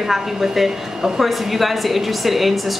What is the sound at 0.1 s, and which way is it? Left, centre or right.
A woman's voice, centre.